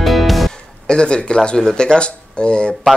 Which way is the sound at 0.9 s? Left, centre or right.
Left.